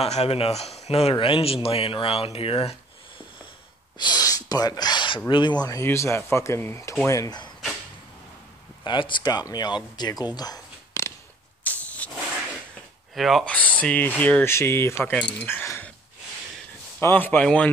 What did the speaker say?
Not having another engine laying around here. But I really want to use that fucking twin. That's got me all giggled. Yeah, see here, she fucking off by one.